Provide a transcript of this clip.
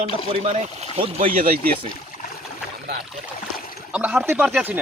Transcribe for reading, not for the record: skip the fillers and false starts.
পরিমাণে স্রোত বইয়ে যাইতেছে, আমরা হাঁটতে পারতেছি না।